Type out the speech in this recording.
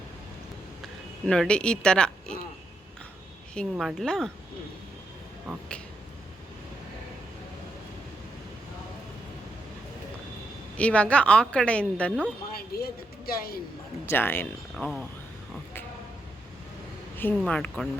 ನೋಡಿ, ಈ ಥರ ಹಿಂಗೆ ಮಾಡಲಾ? ಓಕೆ. ಇವಾಗ ಆ ಕಡೆಯಿಂದನೂ ಮಾಡಿ ಅದಕ್ಕೆ ಜಾಯಿನ್ ಮಾಡಿ. ಜಾಯಿನ್. ಓ, ಓಕೆ. ಹಿಂಗೆ ಮಾಡಿಕೊಂಡು.